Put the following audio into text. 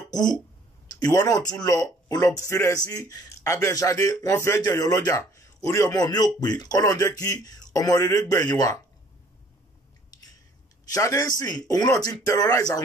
Kú, ìwọ náà tún lọ, ó lọ fírẹ sí abẹ́ Ṣadé, wọ́n fẹ́ jẹ̀yọ́ lọ́jà. Orí ọmọ mi ò pé, kọ́lọ́n jẹ́ kí ọmọ rere gbẹ̀yìn wá. Ṣadé ń sìn, òun náà ti ń terrorize àwọn.